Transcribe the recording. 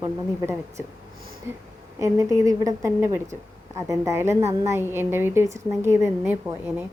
കൊണ്ടുവന്ന് ഇവിടെ വെച്ചു. എന്നിട്ട് ഇത് ഇവിടെ തന്നെ പിടിച്ചു. അതെന്തായാലും നന്നായി. എന്റെ വീട്ടിൽ വെച്ചിരുന്നെങ്കിൽ ഇത് എന്നേ പോയേനെ.